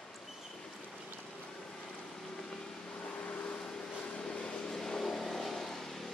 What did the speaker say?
(no speech)